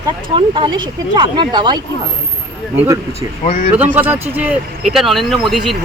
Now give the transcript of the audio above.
হন, তাহলে সেক্ষেত্রে আপনার দাওয়াই কি হবে? দেখুন, প্রথম কথা হচ্ছে যে এটা নরেন্দ্র মোদীজির।